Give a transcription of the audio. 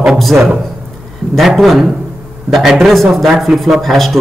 Observe, that one, the address of that flip-flop has to